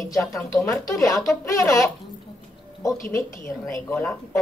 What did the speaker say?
Già tanto martoriato, però o ti metti in regola.